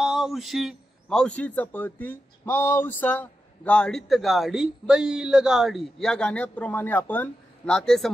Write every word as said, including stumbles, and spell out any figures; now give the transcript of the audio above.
मावशी, मावशीचा पती मावसा, गाडीत गाडी बैल गाडी. या गाण्याप्रमाणे आपण नाते.